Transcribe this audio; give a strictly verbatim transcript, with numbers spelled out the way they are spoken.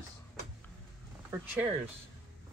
For chairs.